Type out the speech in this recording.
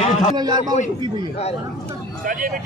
یار، ٻانہہ ٹٹی پئی ہے۔